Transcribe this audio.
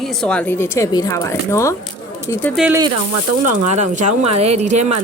အစွာလေးတွေထည့်ပေးထားပါတယ်နော်ဒီသေးသေးလေးတောင်မှ3000 5000ရောင်းပါတယ်ဒီထဲမှာ။